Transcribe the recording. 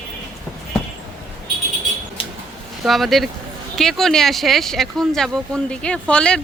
তো আমাদের কেকও নেওয়া শেষ, এখন যাব কোন দিকে? ফলের।